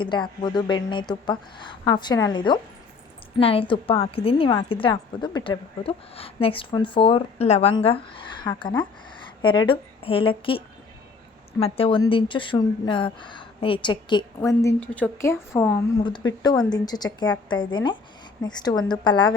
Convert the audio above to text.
ಇದ್ದರೆ ಹಾಕ್ಬೋದು, ಬೆಣ್ಣೆ, ತುಪ್ಪ ಆಪ್ಷನಲ್ ಇದು. ನಾನಿಲ್ಲಿ ತುಪ್ಪ ಹಾಕಿದ್ದೀನಿ, ನೀವು ಹಾಕಿದರೆ ಹಾಕ್ಬೋದು, ಬಿಟ್ಟರೆ ಬಿಡ್ಬೋದು. ನೆಕ್ಸ್ಟ್ ಒಂದು 4 ಲವಂಗ ಹಾಕೋಣ, 2 ಏಲಕ್ಕಿ ಮತ್ತು 1 ಇಂಚು ಚಕ್ಕೆ, 1 ಇಂಚು ಚಕ್ಕೆ ಮುರಿದ್ಬಿಟ್ಟು 1 ಇಂಚು ಚಕ್ಕೆ ಹಾಕ್ತಾಯಿದ್ದೇನೆ. ನೆಕ್ಸ್ಟು ಒಂದು ಪಲಾವ್.